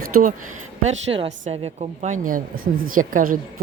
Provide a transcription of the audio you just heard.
Хто перший раз ця авіакомпанія, як кажуть,